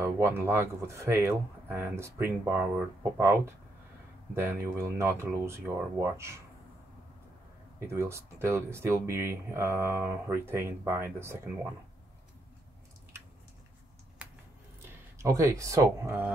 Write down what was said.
One lug would fail and the springbar would pop out, then you will not lose your watch. It will still be retained by the second one. Okay, so